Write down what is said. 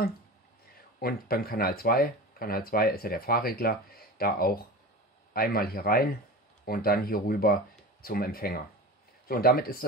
Und beim Kanal 2, Kanal 2 ist ja der Fahrregler, da auch einmal hier rein und dann hier rüber zum Empfänger. So, und damit ist